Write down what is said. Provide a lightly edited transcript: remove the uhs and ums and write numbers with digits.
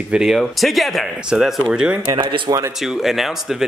Video together. So that's what we're doing, and I just wanted to announce the video.